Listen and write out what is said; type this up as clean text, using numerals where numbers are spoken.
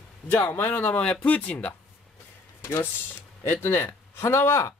じゃあお前の名前はプーチンだ。よし。鼻は、